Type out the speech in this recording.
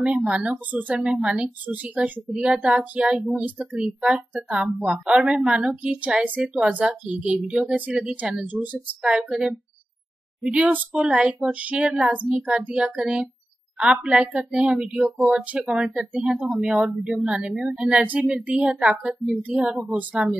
मेहमानों खुसूसन मेहमान खुसूसी का शुक्रिया अदा किया। यूं इस तकरीब का इख्तिताम हुआ और मेहमानों की चाय से तवाज़ा की गई। वीडियो कैसी लगी चैनल जरूर सब्सक्राइब करें, वीडियोस को लाइक और शेयर लाजमी कर दिया करें। आप लाइक करते हैं वीडियो को, अच्छे कमेंट करते हैं तो हमें और वीडियो बनाने में एनर्जी मिलती है, ताकत मिलती है और हौसला मिलता है।